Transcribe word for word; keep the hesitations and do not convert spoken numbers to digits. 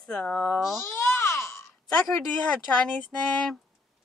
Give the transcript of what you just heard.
So, Yeah. Zachary, do you have Chinese name?